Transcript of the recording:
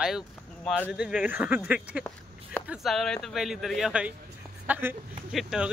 भाई मार देते देख के। सागर भाई तो पहले उतर गया भाई। ये ठोक।